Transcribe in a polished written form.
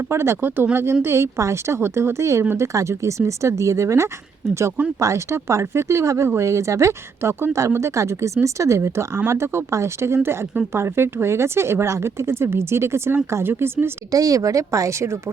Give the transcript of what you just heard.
তারপরে দেখো তোমরা কিন্তু এই পায়েসটা হতে হতেই এর মধ্যে কাজু কিশমিশটা দিয়ে দেবে না, যখন পায়েসটা পারফেক্টলিভাবে হয়ে যাবে তখন তার মধ্যে কাজু কিশমিশটা দেবে। তো আমার দেখো পায়েসটা কিন্তু একদম পারফেক্ট হয়ে গেছে। এবার আগের থেকে যে ভিজিয়ে রেখেছিলাম কাজু কিশমিশ, এটাই এবারে পায়েসের উপর।